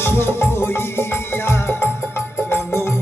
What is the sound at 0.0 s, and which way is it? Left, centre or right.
Music, left.